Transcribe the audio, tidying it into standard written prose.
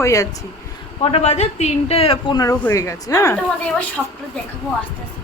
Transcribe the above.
হয়ে যাচ্ছি। কটা বাজে? 3:15 হয়ে গেছে। হ্যাঁ, তোমাদের এবার সবটা দেখাবো আস্তে আস্তে।